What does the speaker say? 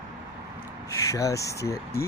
Счастье.